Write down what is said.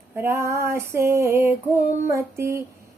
રાસે ઘૂમતી.